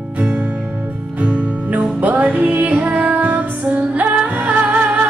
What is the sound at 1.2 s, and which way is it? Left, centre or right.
Music, right.